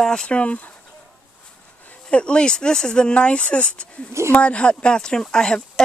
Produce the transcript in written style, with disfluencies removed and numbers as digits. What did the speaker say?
Bathroom. At least this is the nicest mud hut bathroom I have